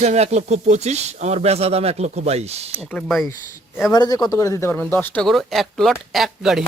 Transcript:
আমি 1,25,000, আমার বেচা দাম 1,22,000। 1,22,000। এভারেজে কত করে দিতে পারবেন? 10টা গরু এক লট এক গাড়ি।